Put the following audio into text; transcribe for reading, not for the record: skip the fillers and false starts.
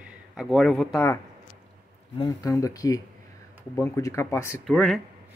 Agora eu vou estar montando aqui o banco de capacitor, né?